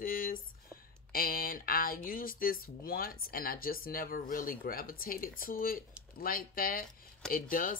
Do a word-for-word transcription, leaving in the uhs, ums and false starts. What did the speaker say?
This, and I used this once and I just never really gravitated to it like that. It does.